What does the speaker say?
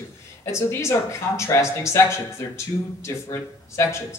And so these are contrasting sections. They're two different sections.